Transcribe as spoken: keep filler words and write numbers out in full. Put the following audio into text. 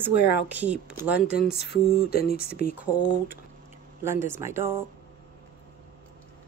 This is where I'll keep London's food that needs to be cold. London's my dog.